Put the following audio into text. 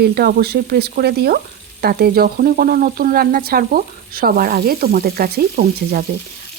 বেলটা অবশ্যই প্রেস করে দিও, তাতে যখনই কোনো নতুন রান্না ছাড়বো সবার আগে তোমাদের কাছেই পৌঁছে যাবে।